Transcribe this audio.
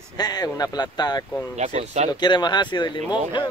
Una platada con, ya con sal. Si lo quiere más ácido y limón.